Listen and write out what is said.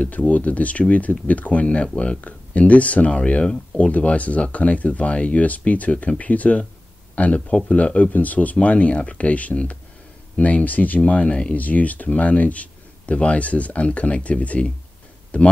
Toward the distributed Bitcoin network. In this scenario, all devices are connected via USB to a computer, and a popular open source mining application named CGMiner is used to manage devices and connectivity. The